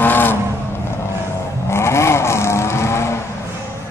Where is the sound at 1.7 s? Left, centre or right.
Left.